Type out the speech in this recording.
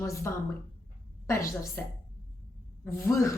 З вами, перш за все, вигрузити.